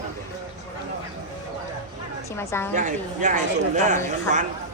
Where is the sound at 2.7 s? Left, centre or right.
Right.